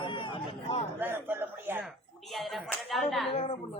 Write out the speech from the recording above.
வேற சொல்ல முடியாது. முடியாதுடா, போடா.